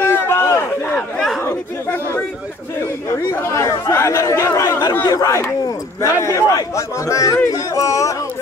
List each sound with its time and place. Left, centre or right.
0.0 s a sound: left
0.8 s chatter: centre
3.3 s speech: left
5.0 s speech: left